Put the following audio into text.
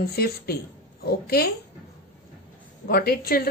50. Okay. Got it, children?